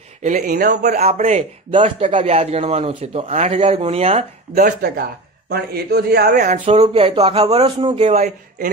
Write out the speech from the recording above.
એટલે એના ઉપર આપણે 10% વ્યાજ ગણવાનું છે. તો 8,000 ગુણ્યા 10%. પણ એ તો જે આવે 800 રૂપિયા, એ તો આખા વર્ષનું કહેવાય.